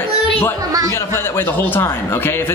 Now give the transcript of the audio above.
But we gotta play that way the whole time, okay? If it